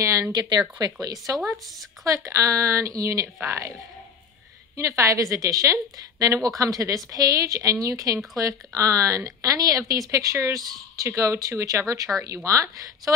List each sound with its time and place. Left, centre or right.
0.0 s a sound: right
0.3 s a woman's voice: right
4.7 s a woman's voice: right
12.1 s speech: centre
12.4 s a woman's voice: right